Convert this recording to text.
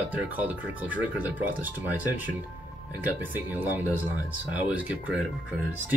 Out there called The Critical Drinker that brought this to my attention and got me thinking along those lines. I always give credit where credit is due.